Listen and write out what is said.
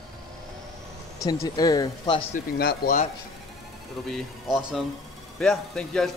Tinting or plasti dipping that black. It'll be awesome. But yeah, thank you guys.